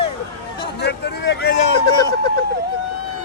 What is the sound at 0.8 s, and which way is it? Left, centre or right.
Speech, left.